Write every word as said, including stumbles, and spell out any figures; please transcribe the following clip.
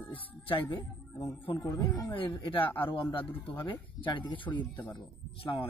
চাইবে এবং ফোন করবে এবং এটা আরও আমরা দ্রুতভাবে চারিদিকে ছড়িয়ে দিতে পারবো। আসসালামু।